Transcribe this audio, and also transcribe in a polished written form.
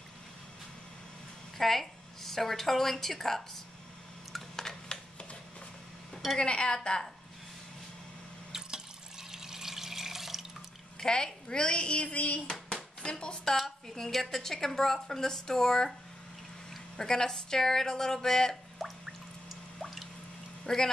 Okay, so we're totaling 2 cups. We're going to add that. Okay, really easy, simple stuff. You can get the chicken broth from the store. We're going to stir it a little bit. We're going to